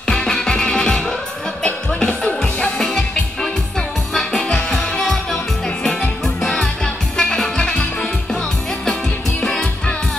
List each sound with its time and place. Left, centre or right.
0.0 s music: centre
4.1 s music: centre
9.4 s music: centre